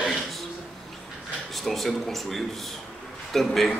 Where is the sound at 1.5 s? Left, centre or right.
Centre.